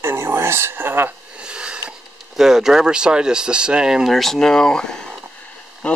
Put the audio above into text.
Anyways, the driver's side is the same. There's no